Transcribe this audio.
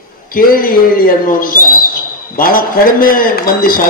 ಕೇಳಿ ಹೇಳಿ ಅನ್ನುವಂಥ ಬಹಳ ಕಡಿಮೆ ಮಂದಿ.